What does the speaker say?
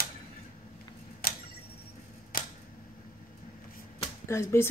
Guys, basically.